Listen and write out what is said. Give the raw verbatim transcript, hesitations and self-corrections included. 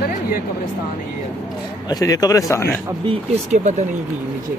ये कब्रिस्तान है ये। अच्छा, ये कब्रिस्तान है। अभी इसके पता नहीं कि नीचे।